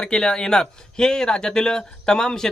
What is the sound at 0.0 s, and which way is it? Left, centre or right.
Speech, centre.